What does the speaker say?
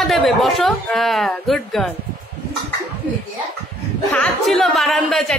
দেবে, বসো। হ্যাঁ, গুড গার্ল। খাচ্ছিল বারান্দায়।